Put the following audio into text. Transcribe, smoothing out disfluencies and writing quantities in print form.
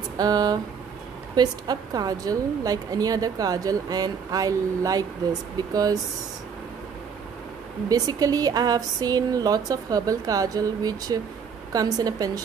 It's a twist up kajal like any other kajal, and I like this because basically I have seen lots of herbal kajal which comes in a